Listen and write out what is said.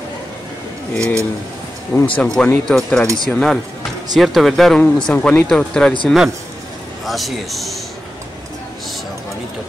Un San Juanito tradicional. ¿Cierto, verdad? Un San Juanito tradicional. Así es. San Juanito.